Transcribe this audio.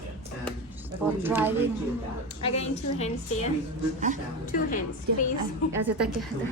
For driving. I got in two hands here. Two hands, please. Yeah, thank you.